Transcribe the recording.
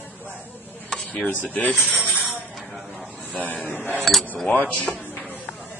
Here's the dish. Then here's the watch.